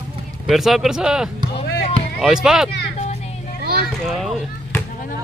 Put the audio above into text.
Persa, persa. Oh, spot.